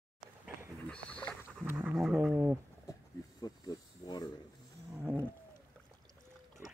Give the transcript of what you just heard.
And you flick the water out.